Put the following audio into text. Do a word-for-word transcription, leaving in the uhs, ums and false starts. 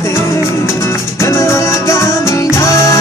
Que me duele caminar.